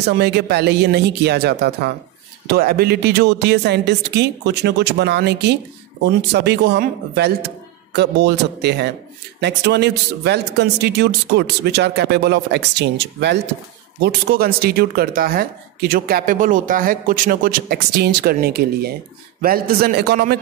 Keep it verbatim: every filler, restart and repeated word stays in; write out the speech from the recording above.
समय के पहले ये नहीं किया जाता था। तो एबिलिटी जो होती है साइंटिस्ट की कुछ न कुछ बनाने की, उन सभी को हम वेल्थ बोल सकते हैं। Next one is wealth constitutes goods which are capable of exchange. Wealth goods को कंस्टिट्यूट करता है कि जो कैपेबल होता है कुछ न कुछ एक्सचेंज करने के लिए। Wealth is an economic.